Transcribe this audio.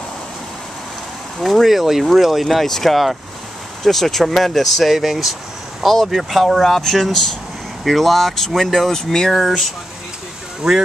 Really, really nice car. Just a tremendous savings. All of your power options, your locks, windows, mirrors, rear.